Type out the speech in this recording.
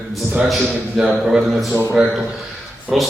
Затрачені для проведення цього проекту. Просто.